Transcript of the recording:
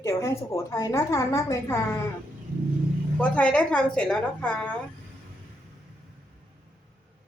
เตี๋ยวแห้งสุโขทัยน่าทานมากเลยค่ะ ครัวไทยได้ทำเสร็จแล้วนะคะ